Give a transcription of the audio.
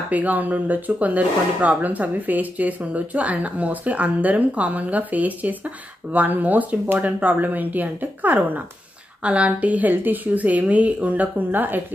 హ్యాపీగా ఉండుండొచ్చు, కొందరు కొన్ని ప్రాబ్లమ్స్ అవి ఫేస్ చేసి ఉండొచ్చు. అండ్ మోస్ట్లీ అందరం కామన్గా ఫేస్ చేసిన one most important problem ఏంటి అంటే కరోనా. అలాంటి హెల్త్ ఇష్యూస్ ఏమీ ఉండకుండా.